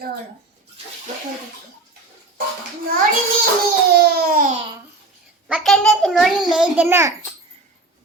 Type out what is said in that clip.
ನೋಡು, ನೋಡಿ ನೀ ಮಕ್ಕಂಡೈತಿ ನೋಡಿಲ್ಲ ಇದನ್ನ.